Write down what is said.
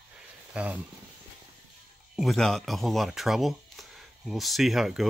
without a whole lot of trouble. We'll see how it goes.